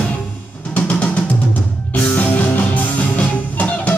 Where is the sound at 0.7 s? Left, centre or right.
Left.